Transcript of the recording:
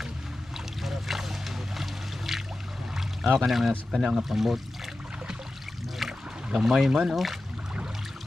Ah, kana nga pambot. Gamay man oh.